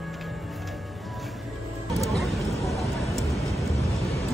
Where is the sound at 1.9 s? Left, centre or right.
Centre.